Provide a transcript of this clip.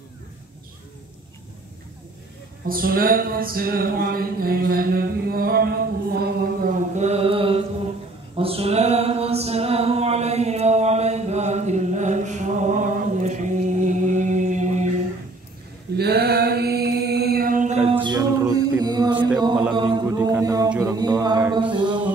Wassalatu wassalamu alaika ayuhan nabi wa rahmatullahi wa barakatuh. Wassalatu wassalamu alaina wa ala ibadillahi shalihin. Kajian rutin setiap malam minggu di Kandang Jurang doang, guys.